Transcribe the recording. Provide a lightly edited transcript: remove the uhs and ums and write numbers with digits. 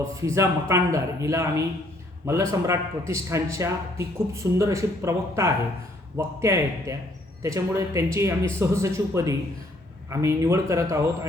फिजा मकानदार हिला आम्ही मल्लसम्राट प्रतिष्ठानच्या, ती खूप सुंदर अशी प्रवक्ता आहे, वक्त्या आहेत त्या, त्याच्यामुळे त्यांची आम्ही सहसचिवपदी आम्ही निवड करत आहोत.